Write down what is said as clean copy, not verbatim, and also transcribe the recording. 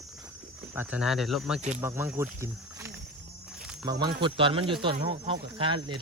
ปรารถนาเด็ดลบมาเก็บบักมังคุดกิน บักมังคุดตอนมันอยู่ต้นเฮากับค่าเด็ด